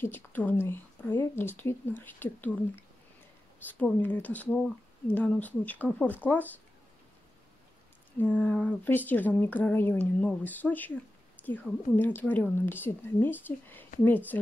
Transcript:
Архитектурный проект, действительно архитектурный. Вспомнили это слово в данном случае. Комфорт-класс в престижном микрорайоне Новый Сочи, тихом, умиротворенном действительно месте. Имеется.